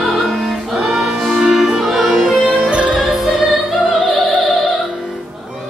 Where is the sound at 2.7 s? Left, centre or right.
Right.